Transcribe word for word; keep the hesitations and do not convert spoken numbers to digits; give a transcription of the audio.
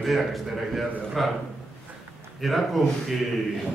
Idea, que esta era a idea teatral, era con que.